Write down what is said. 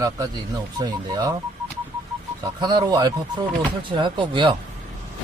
까지 있는 옵션인데요. 자, 카나로 알파 프로로 설치를 할 거고요.